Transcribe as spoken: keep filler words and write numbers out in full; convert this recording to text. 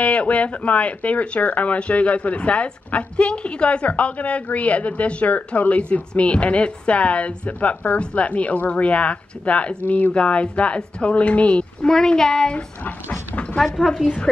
With my favorite shirt. I want to show you guys what it says. I think you guys are all gonna agree that this shirt totally suits me, and it says, but first let me overreact. That is me, you guys. That is totally me. Morning, guys. My puppy's